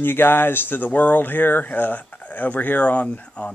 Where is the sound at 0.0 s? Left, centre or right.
Left.